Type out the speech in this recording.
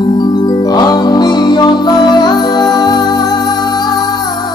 आंनि अननाया।